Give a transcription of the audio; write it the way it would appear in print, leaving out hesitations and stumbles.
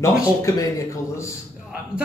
Not Hulkamania colours.